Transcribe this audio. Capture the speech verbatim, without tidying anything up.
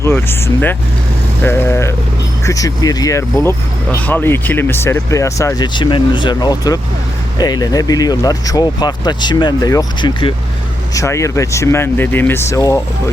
Ölçüsünde e, küçük bir yer bulup e, halıyı kilimi serip veya sadece çimenin üzerine oturup eğlenebiliyorlar. Çoğu parkta çimen de yok çünkü çayır ve çimen dediğimiz o.